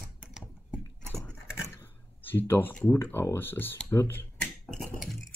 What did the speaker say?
So. Sieht doch gut aus. Es wird.